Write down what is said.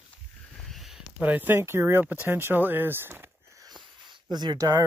But I think your real potential is with your